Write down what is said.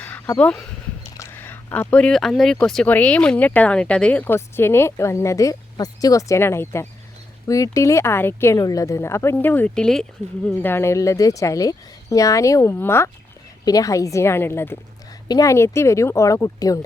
അപ്പോൾ അന്നൊരു ക്വസ്റ്റ്യൻ കുറേ മുന്നിട്ടതാണ് കേട്ടോ. അത് ക്വസ്റ്റ്യന് വന്നത് ഫസ്റ്റ് ക്വസ്റ്റ്യനാണ് അതിത്തെ, വീട്ടിൽ ആരൊക്കെയാണ് ഉള്ളതെന്ന്. അപ്പോൾ എന്റെ വീട്ടിൽ എന്താണ് ഉള്ളത് വെച്ചാൽ ഞാൻ, ഉമ്മ, പിന്നെ ഹൈജീനാണുള്ളത്. പിന്നെ അനിയത്തി വരും, ഓളെ കുട്ടിയുണ്ട്.